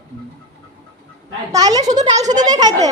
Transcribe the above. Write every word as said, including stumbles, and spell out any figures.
তাইলে শুধু ডাল সেদ্ধ দিয়ে খাইতে।